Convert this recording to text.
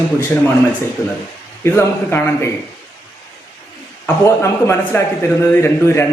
പുരുഷനുമാണ് മത്സരിക്കുന്നത്. ഇത് നമുക്ക് കാണാൻ കഴിയും. അപ്പോൾ നമുക്ക് മനസ്സിലാക്കി തരുന്നത് രണ്ടും.